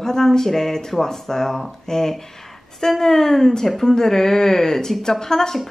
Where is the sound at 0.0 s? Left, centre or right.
Centre.